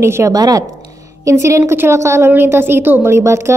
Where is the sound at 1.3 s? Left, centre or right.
Right.